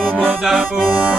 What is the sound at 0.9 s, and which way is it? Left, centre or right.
Accordion, right.